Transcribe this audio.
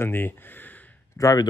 And the driver